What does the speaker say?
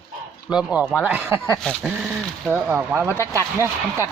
เริ่มออกมาแล้ว เออออกมาแล้วมันจะกัดเนี่ยมันกัด